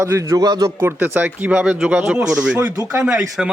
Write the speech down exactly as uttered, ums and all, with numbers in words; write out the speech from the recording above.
যদি যোগাযোগ করতে চায়, কিভাবে যোগাযোগ করবে? অবশ্যই দোকানে আইসে।